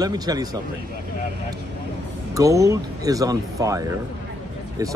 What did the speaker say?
Let me tell you something. Gold is on fire. It's